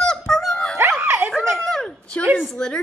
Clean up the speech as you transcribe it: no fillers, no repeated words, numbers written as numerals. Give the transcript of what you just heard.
Children's literature.